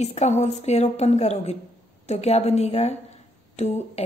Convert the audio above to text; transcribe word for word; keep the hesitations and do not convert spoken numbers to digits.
इसका whole square open करोगे तो क्या बनेगा? टू।